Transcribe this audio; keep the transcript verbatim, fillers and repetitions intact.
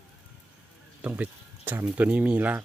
ต้องไปชำตัวนี้มีราก